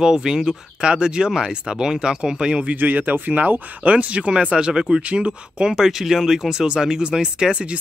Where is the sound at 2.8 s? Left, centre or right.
Right.